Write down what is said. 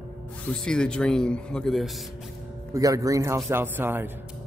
Who see the dream. Look at this. We got a greenhouse outside.